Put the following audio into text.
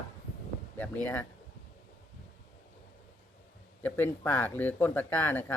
แบบนี้นะฮะ จะเป็นปากหรือก้นตะกร้านะครั